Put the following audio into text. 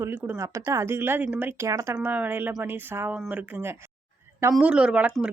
சொல்லிக் கொடுங்க. அப்போ தான் அதுகளாவது இந்த மாதிரி கேனத்தனமாக வேலையெல்லாம் பண்ணி சாவாமல் இருக்குங்க. நம்ம ஊரில் ஒரு வழக்கம்.